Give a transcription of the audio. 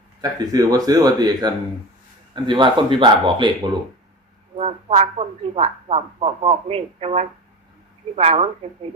จักสิซื้อบ่ซื้อว่าติคันอันที่ว่าคนพิบาบอกเลขบ่ลูก ว่าคนที่ว่าบอกเลขแต่ว่า ที่ว่ามันจะไป